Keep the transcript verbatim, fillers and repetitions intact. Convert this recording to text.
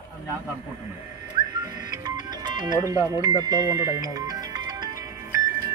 ഞാൻ കണക്കൂട്ടുന്നത്. അങ്ങോട്ടുണ്ട് അങ്ങോട്ടുണ്ട്, എപ്പോഴാണ് പോകേണ്ട ടൈമാവും.